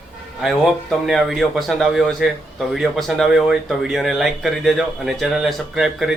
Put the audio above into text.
I hope તમને આ video પસંદ આવ્યો હશે. તો વિડીયો પસંદ આવ્યો હોય તો વિડીયોને લાઇક કરી દેજો અને ચેનલને સબસ્ક્રાઈબ કરી.